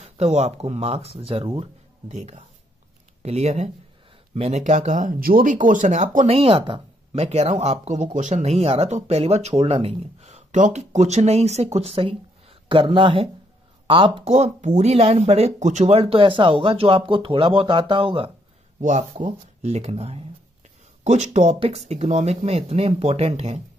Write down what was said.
तो वो आपको मार्क्स जरूर देगा। क्लियर है? मैंने क्या कहा, जो भी क्वेश्चन है आपको नहीं आता, मैं कह रहा हूं आपको वो क्वेश्चन नहीं आ रहा तो पहली बार छोड़ना नहीं है, क्योंकि कुछ नहीं से कुछ सही करना है। आपको पूरी लाइन पढ़े, कुछ वर्ड तो ऐसा होगा जो आपको थोड़ा बहुत आता होगा, वो आपको लिखना है। कुछ टॉपिक्स इकोनॉमिक में इतने इंपॉर्टेंट हैं।